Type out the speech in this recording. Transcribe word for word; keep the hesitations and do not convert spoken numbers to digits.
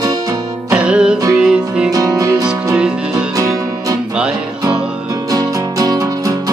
Everything is clear in my heart.